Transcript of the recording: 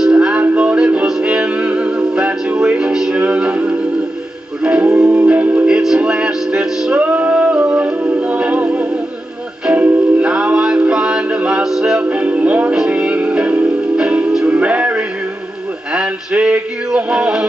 I thought it was infatuation, but ooh, it's lasted so long. Now I find myself wanting to marry you and take you home.